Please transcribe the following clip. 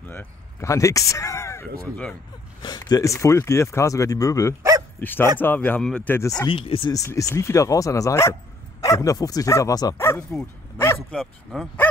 Nee. Gar nichts. Ich wollte sagen. Der ist full GFK, sogar die Möbel. Ich stand da, wir haben, es lief wieder raus an der Seite. 150 Liter Wasser. Alles gut, wenn es so klappt. Ne?